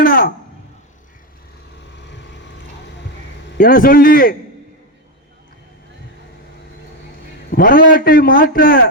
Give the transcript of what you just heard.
என சொல்லி வரலாற்றை மாற்ற.